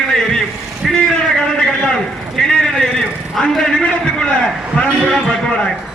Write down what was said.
எரியும். திடீரென கரண்ட் கட்டாகும், திடீரென எரியும். அந்த நிமிடத்துக்குள்ள பணம் பூரா பட்டுவாடாகும்.